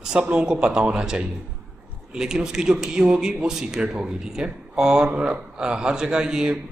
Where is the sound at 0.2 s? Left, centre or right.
Centre.